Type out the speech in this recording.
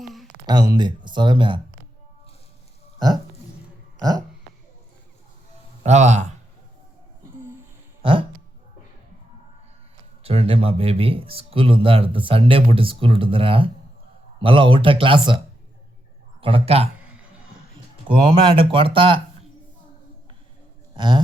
ఉంది. వస్తావేమే? రావా? చూడండి మా బేబీ స్కూల్ ఉందా అడుగుతుంది. సండే పూట స్కూల్ ఉంటుందిరా. మళ్ళీ ఒకటో క్లాస్. కొడక కోమ అంటే కొడతా.